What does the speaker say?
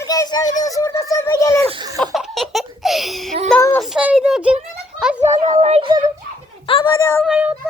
Arkadaşlar, videosu burada sonuna gelelim. Daha fazla video için aşağıdan like atıp abone olmayı unutmayın.